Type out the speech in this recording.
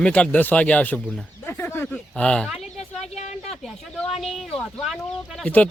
અમે કાલ 10 વાગે આવશે બુના. હા. કાલે 10 વાગે આવે ને તો ભેંસો દોવાની, રોધવાનું પેલા. એ તો.